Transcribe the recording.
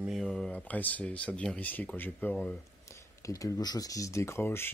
Mais après, ça devient risqué, quoi. J'ai peur qu'il y ait quelque chose qui se décroche.